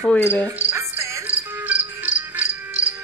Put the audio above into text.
Von ihr. Was fehlt?